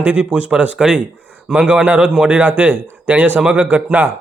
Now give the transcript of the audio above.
શાંતિથી પૂછપરછ કરી. મંગળવારના રોજ મોડી રાતે તેણીએ સમગ્ર ઘટના.